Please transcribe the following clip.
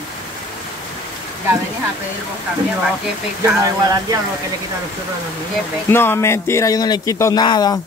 Ya venís a pedir vos también, va, qué pecado. Yo no igual al diablo que le quita los churros a los niños. Qué pecado. No, mentira, yo no le quito nada.